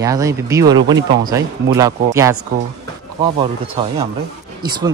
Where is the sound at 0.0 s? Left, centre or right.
Centre.